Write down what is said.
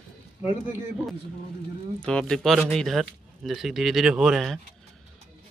तो आप देख पा रहे होंगे इधर जैसे धीरे धीरे हो रहे हैं।